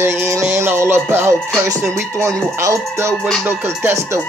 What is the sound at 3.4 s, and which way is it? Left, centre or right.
Music, right.